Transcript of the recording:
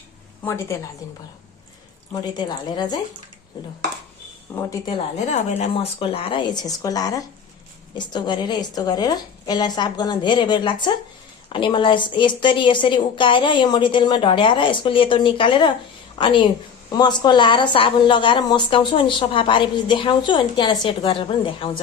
मट्टीतेल हालिदिनु पर्यो। मट्टीतेल हालेर चाहिँ ल मट्टीतेल हालेर अब यसलाई मस्को लाएर यो छेस्को लाएर यस्तो गरेर यस्तो गरेर यसलाई साफ गर्न धेरै बेर लाग्छ। अनि मलाई यसरी यसरी उकाएर यो मट्टीतेलमा ढड्याएर यसको लेतो निकालेर अनि मस्को लाएर साबुन लगाएर मस्काउँछु। अनि सफा पारेपछि देखाउँछु, अनि त्यहाँलाई सेट गरेर पनि देखाउँछु।